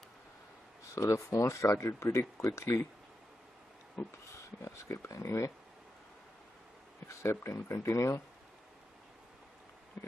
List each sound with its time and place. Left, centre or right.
0.8 s speech: left
4.6 s speech: left
5.1 s speech: left
7.1 s speech: left